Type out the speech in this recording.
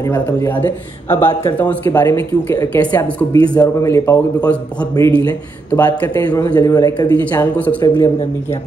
वाला था, मुझे याद है। अब बात करता हूँ उसके बारे में, क्यों कैसे आप इसको 20,000 रुपये में ले पाओगे, because बहुत बड़ी डील है। तो बात करते हैं इस बारे में। जल्दी लाइक कर दीजिए, चैनल को सब्सक्राइब के लिए अभी नहीं किया।